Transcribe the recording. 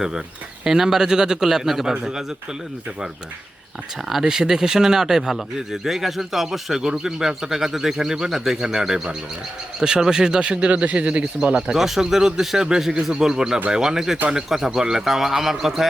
7। এই নাম্বারে যোগাযোগ করলে আপনাকে পাবে। যোগাযোগ করলে নিতে পারবে। আচ্ছা, আর এসে দেখে শুনে নেওয়াটাই ভালো। জি জি, দেখে শুনে তো অবশ্যই, গরু কিনবে এত টাকাতে দেখে নেবে না, দেখে নেওয়াটাই ভালো। তো সর্বশেষ দর্শকদের উদ্দেশ্যে যদি কিছু বলা থাকে। দর্শকদের উদ্দেশ্যে বেশি কিছু বলবো না ভাই, অনেকেই তো অনেক কথা বললে, তা আমার কথা।